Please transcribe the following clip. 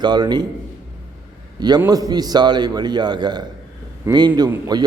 Colony, MSP சாலை வழியாக மீண்டும்.